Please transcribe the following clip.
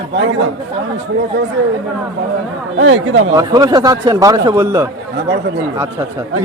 1600 চাচ্ছেন, 1200 বললো। হ্যাঁ, 1200 বললো। আচ্ছা আচ্ছা।